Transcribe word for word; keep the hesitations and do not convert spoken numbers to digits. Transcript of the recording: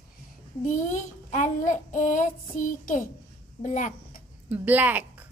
B L A C K, black. Black.